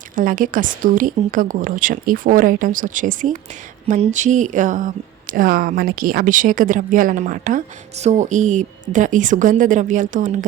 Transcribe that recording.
అలాగే కస్తూరి, ఇంకా గోరోచం. ఈ 4 ఐటమ్స్ వచ్చేసి మంచి మనకి అభిషేక ద్రవ్యాలు అనమాట. సో ఈ సుగంధ ద్రవ్యాలతో.